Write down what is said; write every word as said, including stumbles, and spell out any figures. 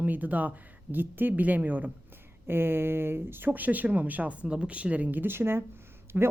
Mıydı da gitti bilemiyorum. Ee, çok şaşırmamış aslında bu kişilerin gidişine ve.